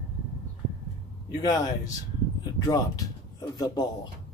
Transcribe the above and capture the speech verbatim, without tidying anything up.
You guys dropped the ball.